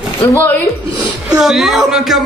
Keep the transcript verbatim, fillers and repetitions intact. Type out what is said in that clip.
Vuoi? Sì, una anche a